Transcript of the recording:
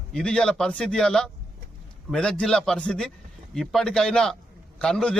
ఇది ఇలా పరిస్థితి, అలా మెదక్ జిల్లా పరిస్థితి. ఇప్పటికైనా కళ్ళు.